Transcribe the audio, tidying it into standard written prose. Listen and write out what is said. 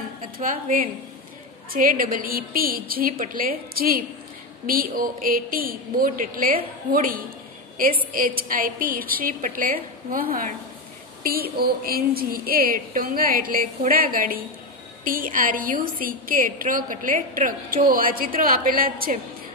અથવા van. JEEP jeep એટલે jeep. BOAT boat એટલે હોડી. SHIP ship એટલે વહાણ. TONGA Tonga એટલે ઘોડાગાડી. TRUCK truck એટલે ટ્રક. જો, આ ચિત્રો આપેલા જ છે.